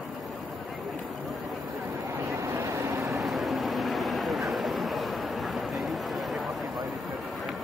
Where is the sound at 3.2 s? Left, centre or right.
Centre.